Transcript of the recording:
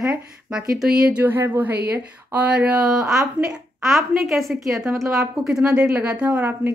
है। बाकी तो ये जो है वो है ही है। और आपने कैसे किया था, मतलब आपको कितना देर लगा था और आपने?